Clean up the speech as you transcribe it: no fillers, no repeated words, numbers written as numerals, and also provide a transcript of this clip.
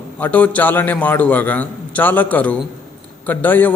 Auto ಚಾಲನೆ ಮಾಡುವಾಗ ಚಾಲಕರು ಕಡ್ಡಾಯ.